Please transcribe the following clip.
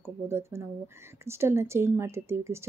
ಹಾಕೋಬೋದು ಅಥವಾ ನಾವು ಕ್ರಿಸ್ಟಲ್ನ ಚೇಂಜ್ ಮಾಡ್ತಿರ್ತೀವಿ. ಕ್ರಿಸ್ಟಲ್.